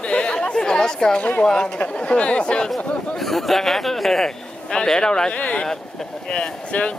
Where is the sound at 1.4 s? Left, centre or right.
Centre.